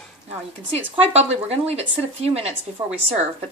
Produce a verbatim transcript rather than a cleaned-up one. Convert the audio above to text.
Now you can see it's quite bubbly. We're gonna leave it sit a few minutes before we serve, but